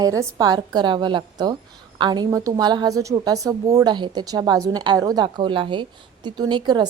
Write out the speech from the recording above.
बाहेरच पार्क करावं लागतं आणि मग तुम्हाला हा जो छोटासा बोर्ड आहे, त्याच्या बाजूने ॲरो दाखवला आहे, तिथून एक रस्ता.